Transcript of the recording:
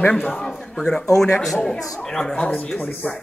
Remember, we're going to own excellence in our 125th.